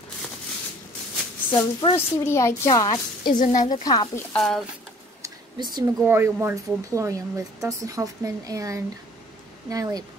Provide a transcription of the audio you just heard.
So the first DVD I got is another copy of Mr. Magorium's Wonderful Emporium with Dustin Hoffman and Natalie.